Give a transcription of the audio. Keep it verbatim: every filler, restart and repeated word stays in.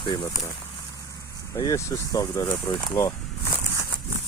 А є ось так даже пройшла.